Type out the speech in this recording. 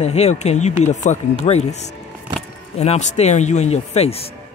The hell can you be the fucking greatest? And I'm staring you in your face.